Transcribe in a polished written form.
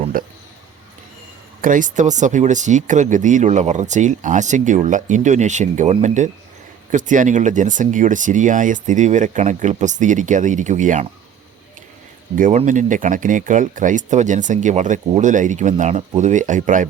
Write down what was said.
ഉണ്ട്. ക്രൈസ്തവ സഭയുടെ ശീഘ്രഗതിയിലുള്ള വളർച്ചയിൽ ആശങ്കയുള്ള ഇന്തോനേഷ്യൻ ഗവൺമെൻറ് ക്രിസ്ത്യാനികളുടെ ജനസംഖ്യയുടെ ശരിയായ സ്ഥിതിവിവരക്കണക്കുകൾ പ്രസിദ്ധീകരിക്കാതെ ഇരിക്കുകയാണ്. ഗവൺമെൻറ്റിൻ്റെ കണക്കിനേക്കാൾ ക്രൈസ്തവ ജനസംഖ്യ വളരെ കൂടുതലായിരിക്കുമെന്നാണ് പൊതുവെ അഭിപ്രായപ്പെടുന്നത്.